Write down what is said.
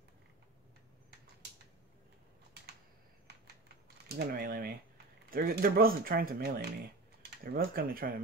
He's gonna melee me. They're both trying to melee me. They're both gonna try to